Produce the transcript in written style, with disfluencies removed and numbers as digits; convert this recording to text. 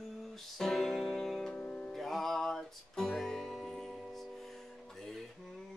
Sing God's praise. Then.